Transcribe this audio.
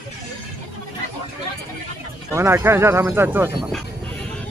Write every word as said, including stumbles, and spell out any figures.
我们来看一下他们在做什么。